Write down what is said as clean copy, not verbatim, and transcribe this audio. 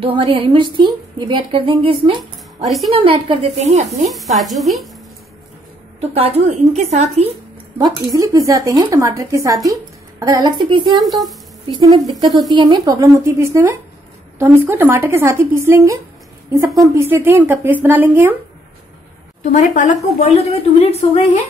दो हमारी हरी मिर्च थी, ये भी ऐड कर देंगे इसमें। और इसी में हम ऐड कर देते हैं अपने काजू भी। तो काजू इनके साथ ही बहुत इजीली पिस जाते हैं टमाटर के साथ ही। अगर अलग से पीसे हम तो पीसने में दिक्कत होती है, हमें प्रॉब्लम होती है पीसने में, तो हम इसको टमाटर के साथ ही पीस लेंगे। इन सबको हम पीस लेते हैं, इनका पेस्ट बना लेंगे हम। तो हमारे पालक को बॉईल होते हुए 2 मिनट्स हो गए हैं।